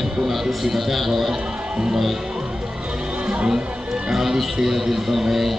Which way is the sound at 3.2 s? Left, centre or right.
Right.